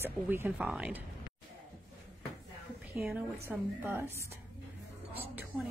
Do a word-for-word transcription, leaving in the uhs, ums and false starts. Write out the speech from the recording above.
We can find. A piano with some bust. It's twenty.